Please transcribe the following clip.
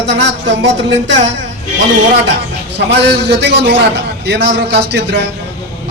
90ರಲಿಂತ ಒಂದು ಹೋರಾಟ, ಸಮಾಜದ ಜೊತೆಗೆ ಒಂದು ಹೋರಾಟ. ಏನಾದರೂ ಕಷ್ಟ ಇದ್ರೆ.